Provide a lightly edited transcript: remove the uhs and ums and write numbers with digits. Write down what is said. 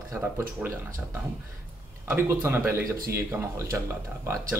के साथ आपको छोड़ जाना चाहता हूँ। अभी कुछ समय पहले जब सीए का माहौल चल रहा था, बात चल